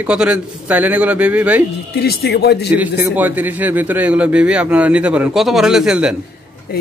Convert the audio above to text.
কত রেঞ্জ চাইলেন এগুলো বেবি ভাই? 30 থেকে 35। 30 থেকে 35-এর ভিতরে এগুলো বেবি আপনারা নিতে পারেন। কত বার হলে সেল দেন?